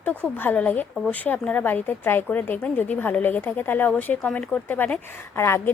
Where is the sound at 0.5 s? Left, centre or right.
Centre.